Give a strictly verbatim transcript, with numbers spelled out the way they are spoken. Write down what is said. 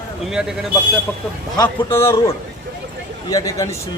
तुम्ही या ठिकाणी बघताय, फक्त दहा फुटाचा रोड या ठिकाणी शिल्लक.